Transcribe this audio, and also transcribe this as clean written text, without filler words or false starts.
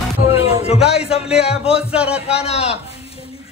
So guys हम ले आए बहुत सारा खाना।